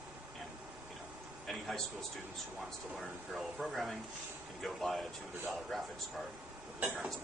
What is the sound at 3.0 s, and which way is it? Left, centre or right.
Speech, centre.